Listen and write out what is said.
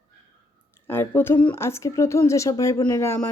আর আজকে প্রথম যেসব ভাই বোনেরা আমার